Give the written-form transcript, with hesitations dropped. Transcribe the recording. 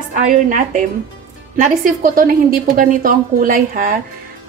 Iron natin. Na-receive ko to na hindi po ganito ang kulay ha.